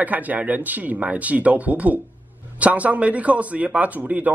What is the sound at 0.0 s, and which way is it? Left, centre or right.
A man's voice, right.